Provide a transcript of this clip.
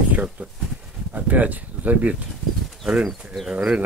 Черт, опять забит рынок.